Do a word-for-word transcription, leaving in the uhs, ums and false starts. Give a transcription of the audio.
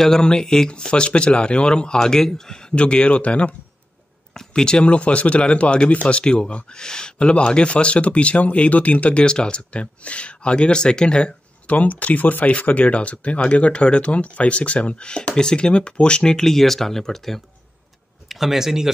अगर हमने एक फर्स्ट पे चला रहे हैं और हम आगे जो गियर होता है ना, पीछे हम लोग फर्स्ट पे चला रहे हैं तो आगे भी फर्स्ट ही होगा। मतलब आगे फर्स्ट है तो पीछे हम एक दो तीन तक गियर्स डाल सकते हैं। आगे अगर सेकंड है तो हम three four five का गियर डाल सकते हैं। आगे अगर थर्ड है तो हम five six seven. Basically हमें प्रोपोर्शनेटली गियर्स डालने पड़ते हैं, हम ऐसे नहीं कर।